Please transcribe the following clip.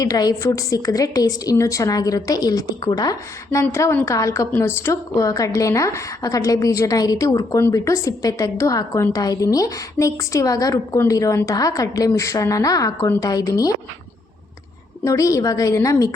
Dry fruits ಸಿಕ್ಕಿದ್ರೆ taste ಇನ್ನೂ ಚೆನ್ನಾಗಿರುತ್ತೆ, ಹೆಲ್ತಿ ಕೂಡ. ನಂತರ ಒಂದು ಕಾಲು ಕಪ್ನಷ್ಟು ಕಡಲೆ ಬೀಜನ ಈ ರೀತಿ ಹುರ್ಕೊಂಡ್ಬಿಟ್ಟು ಸಿಪ್ಪೆ ತೆಗೆದು ಹಾಕ್ಕೊತಾ ಇದ್ದೀನಿ. ನೆಕ್ಸ್ಟ್ ಇವಾಗ ರುಬ್ಕೊಂಡಿರುವಂತಹ ಕಡಲೆ ಮಿಶ್ರಣನ ಹಾಕ್ಕೊತಾ ಇದ್ದೀನಿ. ನೋಡಿ, ಇವಾಗ ಇದನ್ನು ಮಿಕ್ಸ್.